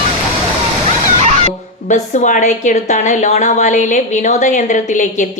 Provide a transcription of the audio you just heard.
Bus വാടകയ്ക്കെടുത്താണ് ലോണാവാലയിലെ വിനോദ കേന്ദ്രത്തിലേക്ക്.